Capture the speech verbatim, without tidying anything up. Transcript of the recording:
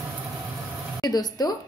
दोस्तों।